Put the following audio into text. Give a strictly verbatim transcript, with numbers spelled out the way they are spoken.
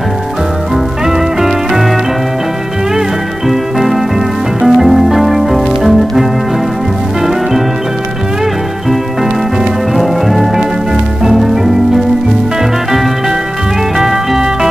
(no speech)